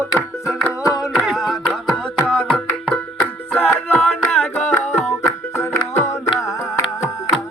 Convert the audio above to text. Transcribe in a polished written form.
সেরো না, ধরো চরণ সেরো না গো, সেরো না।